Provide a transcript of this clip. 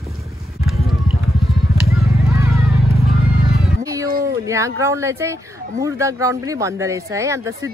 यो यहाँ ग्राउन्डलाई चाहिँ मुर्दा ग्राउन्ड पनि भन्दो रहेछ है। अन्त।